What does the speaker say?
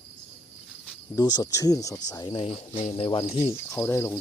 ดูสดชื่นสดใสในวันที่เขาได้ลง